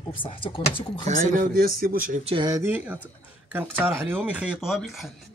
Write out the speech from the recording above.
وبصحتك وراحتكم 5000 كاينه ديال السي بوشعيب حتى هذه كنقترح لهم يخيطوها بالكحل.